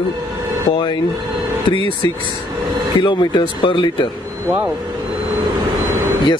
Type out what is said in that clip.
5.36 kilometers per liter. Wow. Yes.